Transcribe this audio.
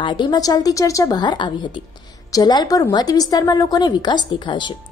પાર્ટીમાં ચાલતી ચર્ચા બહાર આવી હતી. જલાલપુર મત વિસ્તારમાં લોકોને વિકાસ દેખાય છે.